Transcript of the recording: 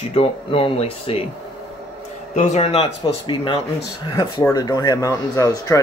You don't normally see. Those are not supposed to be mountains. Florida don't have mountains. I was trying.